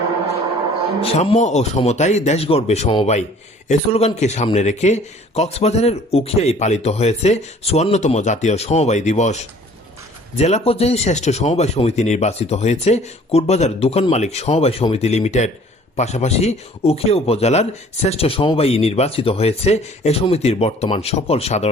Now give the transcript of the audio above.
সাম্য ও সমতাই দেশ গড়বে সমবায়, এ স্লোগানকে সামনে রেখে কক্সবাজারের উখিয়ায় পালিত হয়েছে ৫৪তম জাতীয় সমবায় দিবস। জেলা পর্যায়ে শ্রেষ্ঠ সমবায় সমিতি নির্বাচিত হয়েছে কোটবাজার দোকান মালিক সমবায় সমিতি লিমিটেড। পাশাপাশি উখিয়া উপজেলার শ্রেষ্ঠ সমবায়ী নির্বাচিত হয়েছে এ সমিতির বর্তমান সফল সাধারণ।